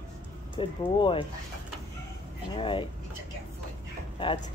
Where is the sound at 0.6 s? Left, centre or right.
Centre.